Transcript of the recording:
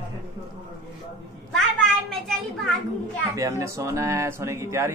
Bye bye, मैं चली बाहर घूम के आती अभी हमने सोना है, सोने की तैयारी।